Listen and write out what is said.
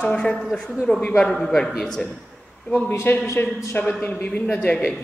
মাস্টারমশাই তো শুধু রবিবার রবিবার গিয়েছেন এবং বিশেষ বিশেষ উৎসবের দিন বিভিন্ন জায়গায়।